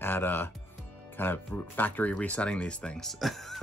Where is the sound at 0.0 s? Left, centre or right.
Centre.